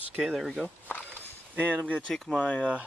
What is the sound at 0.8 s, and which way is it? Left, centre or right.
Walk, left.